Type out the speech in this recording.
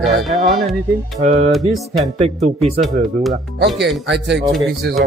Add on anything? This can take two pieces to do lah. Okay, I take two pieces.